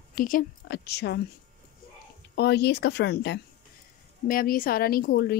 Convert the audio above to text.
ठीक है। अच्छा, और ये इसका फ्रंट है। मैं अब ये सारा नहीं खोल रही।